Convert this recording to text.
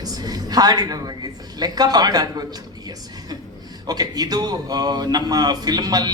ಹಾಡಿನ ಬಗ್ಗೆ ಸರ್, ಲೆಕ್ಕ ಪಕ್ಕ ಅದ್ ಗೊತ್ತು. S, okay. ಇದು ನಮ್ಮ ಫಿಲ್ಮ್ ಅಲ್ಲಿ.